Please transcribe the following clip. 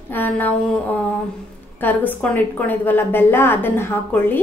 ನಾವು ಕರಗಿಸ್ಕೊಂಡು ಇಟ್ಕೊಂಡಿದ್ವಲ್ಲ ಬೆಲ್ಲ, ಅದನ್ನು ಹಾಕ್ಕೊಳ್ಳಿ.